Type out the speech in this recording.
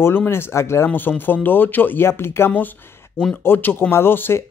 Volúmenes aclaramos a un fondo 8 y aplicamos un 8,12.